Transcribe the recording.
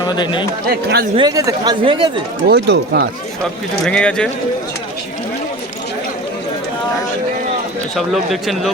আমাদের নেই। কাঁচ ভেঙে গেছে, কাঁচ ভেঙে গেছে। ওই তো কাঁচ। সব কিছু ভেঙে গেছে। সব লোক দেখছেন, লোক।